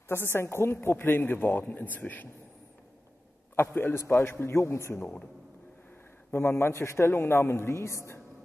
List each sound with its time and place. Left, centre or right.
0.1 s a woman's voice: left
3.7 s a man's voice: left
6.3 s a man's voice: left